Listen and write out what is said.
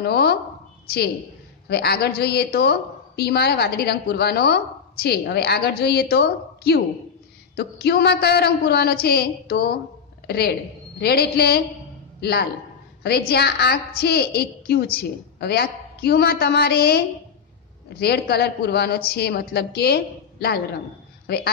છે. હવે આગળ જોઈએ તો પીમાં વાદળી રંગ પૂરવાનો છે. હવે આગળ જોઈએ તો ક્યુ, તો ક્યુમાં કયો રંગ પૂરવાનો છે? તો રેડ. રેડ એટલે લાલ. હવે જ્યાં આ છે એ ક્યુ છે. હવે આ ક્યુમાં તમારે રેડ કલર પૂરવાનો છે, મતલબ કે લાલ રંગ. હવે આ